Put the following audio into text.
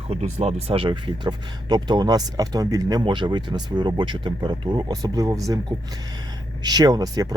Виходу з ладу сажевих фільтрів. Тобто у нас автомобіль не може вийти на свою робочу температуру, особливо взимку. Ще у нас є